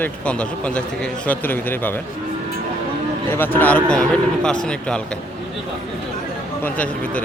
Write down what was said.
একটু কম দর্শক, 50 থেকে 70-এর ভিতরেই পাবেন। এই বাচ্চাটা আরও কম হবে, এটা পার্সেন্ট একটু হালকা, 50-এর ভিতরে।